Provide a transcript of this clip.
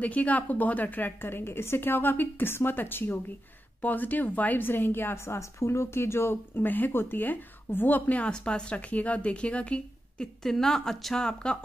देखिएगा आपको बहुत अट्रैक्ट करेंगे। इससे क्या होगा, आपकी किस्मत अच्छी होगी, पॉजिटिव वाइब्स रहेंगे आसपास। फूलों की जो महक होती है वो अपने आसपास रखिएगा, देखिएगा कि कितना अच्छा आपका।